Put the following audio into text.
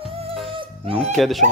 Não quer deixar.